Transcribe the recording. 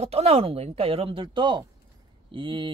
또 나오는 거예요. 그러니까 여러분들도 이